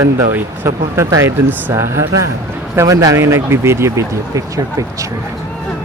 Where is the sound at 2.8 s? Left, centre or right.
Right.